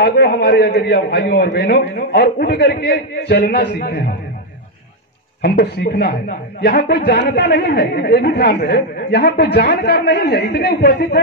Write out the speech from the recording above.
जागो हमारे अगरिया भाइयों और बहनों, और उठ करके चलना सीखें। हमको सीखना है। यहाँ कोई जानता नहीं है, ये भी ध्यान रहे, यहाँ कोई जानकार नहीं है, इतने उपस्थित है।